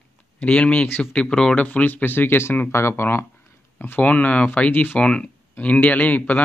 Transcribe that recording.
Realme X50 ப்ரோவோட full specification பார்க்க போகிறோம். Phone 5G phone, இந்தியாலேயும் இப்போ தான்.